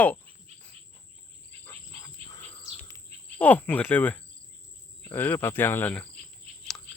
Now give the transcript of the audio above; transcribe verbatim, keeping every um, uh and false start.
โอ้เหมือดเลยเว้ย เออปรับเสียงแล้วนะ